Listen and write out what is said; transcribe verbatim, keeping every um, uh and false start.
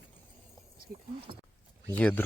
Є, друзі.